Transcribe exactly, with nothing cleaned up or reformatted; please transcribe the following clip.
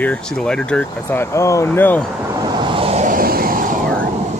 Here, see the lighter dirt? I thought, oh no. Car.